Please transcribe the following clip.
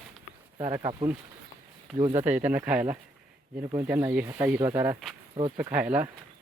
चारा कापून घेऊन जात आहे त्यांना खायला, जेणेकरून त्यांना असा हिरवा चारा रोजचं खायला.